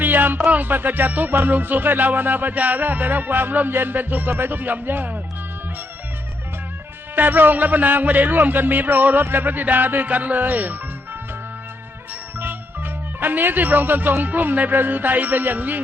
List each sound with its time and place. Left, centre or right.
0.0 s music: right
0.5 s speech: right
7.2 s speech: right
12.4 s speech: right